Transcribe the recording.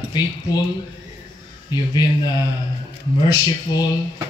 Faithful, you've been merciful.